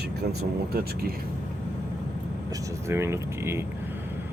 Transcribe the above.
Się kręcą młoteczki. Jeszcze z 2 minutki i